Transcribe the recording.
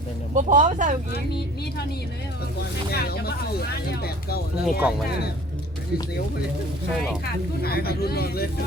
บ่พอภาษาอังกฤษ มีเท่านี้เลย แต่ก่อนแม่เรามาซื้ออันละ89 นี่กล่องมัน มีเซลล์เลย ใช่หรอ ขาดทุน ขายขาดทุนหมดเลย